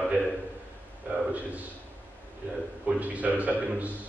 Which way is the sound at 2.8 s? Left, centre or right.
Right.